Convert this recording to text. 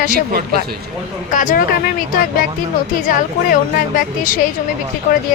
আসে বুধবার। কাজরা গ্রামের মৃত এক ব্যক্তির নথি জাল করে অন্য এক ব্যক্তি সেই জমি বিক্রি করে দিয়ে।